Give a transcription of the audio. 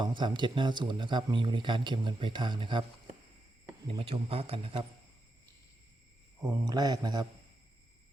23750 นะครับ มีบริการเก็บเงินปลายทางนะครับ เดี๋ยวมาชมพระกันนะครับ องค์แรกนะครับ